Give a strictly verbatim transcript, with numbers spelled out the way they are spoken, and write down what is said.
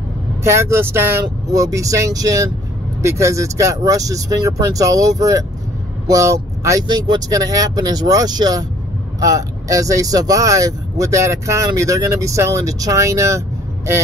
Kazakhstan will be sanctioned because it's got Russia's fingerprints all over it. Well, I think what's gonna happen is Russia, uh, as they survive with that economy, they're gonna be selling to China.